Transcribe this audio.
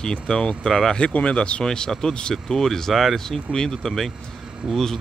Que então trará recomendações a todos os setores, áreas, incluindo também o uso.